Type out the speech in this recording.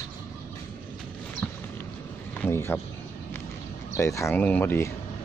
นี่ครับ ได้ถังหนึ่งพอดี